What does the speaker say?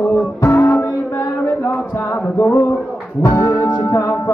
I'd be married long time ago. Where'd she come from?